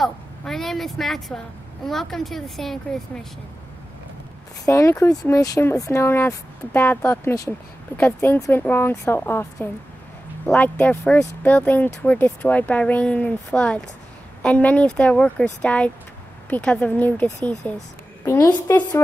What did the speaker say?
Hello, my name is Maxwell, and welcome to the Santa Cruz Mission. The Santa Cruz Mission was known as the Bad Luck Mission because things went wrong so often. Like their first buildings were destroyed by rain and floods, and many of their workers died because of new diseases. Beneath this